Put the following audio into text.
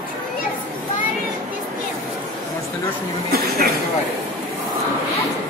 Потому что Леша не умеет еще разговаривать.